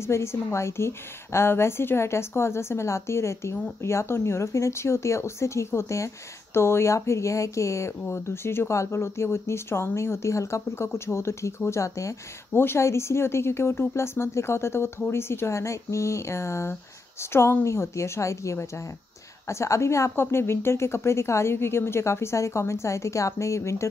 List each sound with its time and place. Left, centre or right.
0.0 s speech: left
12.5 s speech: left